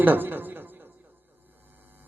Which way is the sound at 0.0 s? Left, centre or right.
Right.